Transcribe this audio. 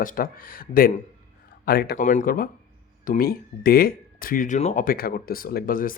ক্লাসটা। দেন আরেকটা কমেন্ট করবা, তুমি ডে 3-র জন্য অপেক্ষা করতেছো, লিখবা যে।